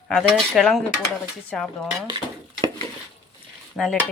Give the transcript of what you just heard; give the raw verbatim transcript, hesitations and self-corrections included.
அதை கிழங்கு கூட வச்சு சாப்பிடுவோம். நல்ல.